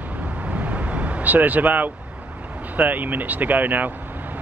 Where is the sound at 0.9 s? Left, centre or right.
Right.